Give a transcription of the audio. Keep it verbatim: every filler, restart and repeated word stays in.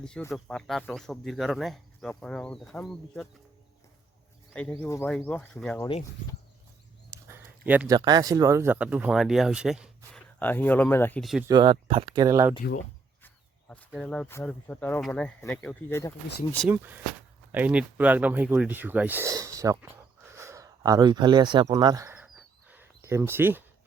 দিছোঁ তো পাতা তো চব্জিৰ কাৰণে। তো আপোনালোকক দেখাম পিছত, চাই থাকিব পাৰিব ধুনীয়া কৰি। ইয়াত জেকাই আছিল বাৰু, জেকাটো ভঙাই দিয়া হৈছে। সি অলপমান ৰাখি দিছোঁ। তো ইয়াত ভাত কেৰেলা উঠিব। ভাত কেৰেলা উঠাৰ পিছত আৰু মানে এনেকৈ উঠি যাই থাকে কিচিম কিচিম। এইখিনিত পূৰা একদম সেই কৰি দিছোঁ গাইছ, চাওক। আৰু ইফালে আছে আপোনাৰ থেমচি।